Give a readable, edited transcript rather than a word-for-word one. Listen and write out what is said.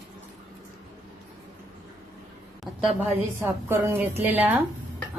आता भाजी साफ करून घेतलेला.